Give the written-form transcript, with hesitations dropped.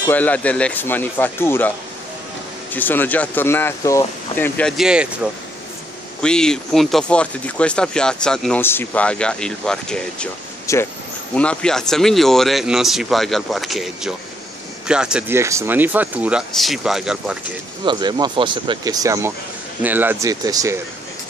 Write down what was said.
Quella dell'ex manifattura. Ci sono già tornato tempi addietro. Qui, punto forte di questa piazza, non si paga il parcheggio. Cioè, una piazza migliore non si paga il parcheggio. Piazza di ex manifattura si paga il parcheggio. Vabbè, ma forse perché siamo nella ZSR.